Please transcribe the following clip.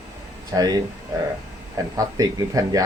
ใช้ แผ่นพลาสติกหรือแผ่นยาง